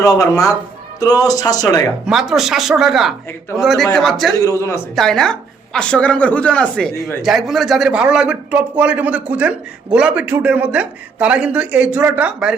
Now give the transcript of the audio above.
Offer মাত্র 700 টাকা। মাত্র 700 টাকা। বন্ধুরা এক একটা বাচ্চা ভাই দেখতে পাচ্ছেন 8 কেজি করে ওজন আছে। তাই না? 500 গ্রাম করে ওজন আছে। জি ভাই। যাই হোক বন্ধুরা, যাদের ভালো লাগবে টপ কোয়ালিটির মধ্যে খুঁজেন গোলাপি ঠুটের মধ্যে, তারা কিন্তু এই জোড়াটা বাইরে।